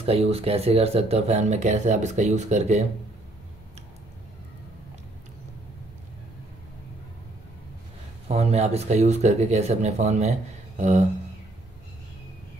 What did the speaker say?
इसका यूज़ कैसे कर सकते हो फ़ोन में, कैसे आप इसका यूज़ करके फ़ोन में आप इसका यूज़ करके कैसे अपने फ़ोन में।